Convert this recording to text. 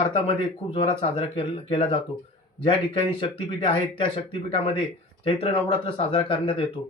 भारतामध्ये खूप जोरात साजरा केला जातो. ज्या ठिकाणी शक्तिपीठे आहेत त्या शक्तिपीठामध्ये चैत्र नवरात्र साजरा करण्यात येतो.